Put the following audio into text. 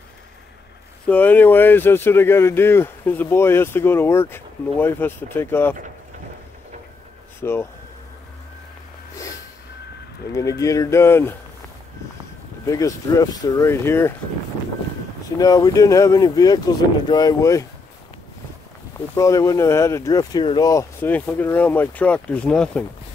So anyways, that's what I got to do, is the boy has to go to work and the wife has to take off. So I'm gonna get her done. The biggest drifts are right here. See, now we didn't have any vehicles in the driveway. We probably wouldn't have had a drift here at all. See, look at around my truck, there's nothing.